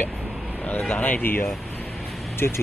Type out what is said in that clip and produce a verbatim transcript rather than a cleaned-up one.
À, giá này thì uh, chưa trừ.